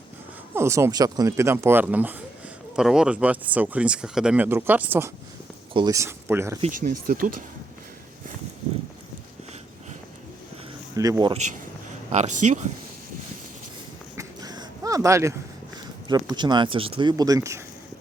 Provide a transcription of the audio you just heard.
Ну, до самого початку не підемо, повернемо. Праворуч, бачите, це Українська академія друкарства, колись поліграфічний інститут. Ліворуч архів. А далі вже починаються житлові будинки.